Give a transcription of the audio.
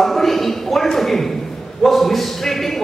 Somebody equal to him was mistreating.